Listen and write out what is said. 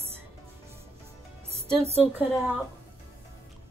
Stencil cut out.